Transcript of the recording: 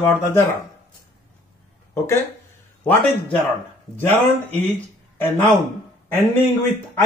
About the gerund. Okay, what is gerund? Gerund is a noun ending with